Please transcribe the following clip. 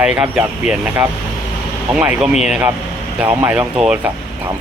ครับอยากเปลี่ยนนะครับ ของใหม่ก็มีนะครับ แต่ของใหม่ต้องโทรศัพท์ถาม